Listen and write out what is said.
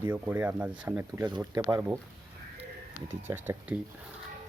Video করে আপনাদের সামনে তুলে ধরতে পারবো। এটি জাস্ট একটি।